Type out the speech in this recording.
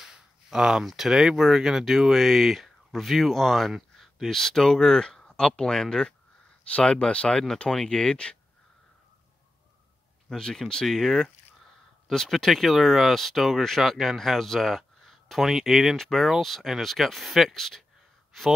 Today we're going to do a review on the Stoeger Uplander side by side in the 20 gauge. As you can see here, this particular Stoeger shotgun has 28-inch barrels and it's got fixed full